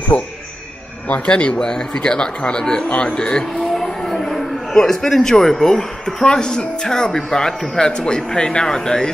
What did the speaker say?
Up like anywhere, if you get that kind of idea. But it's been enjoyable. The price isn't terribly bad compared to what you pay nowadays.